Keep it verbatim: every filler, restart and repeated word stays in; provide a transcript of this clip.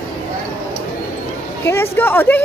Okay, let's go. Oh, there.